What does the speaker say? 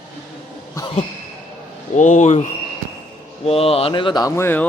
오, 와, 안에가 나무예요.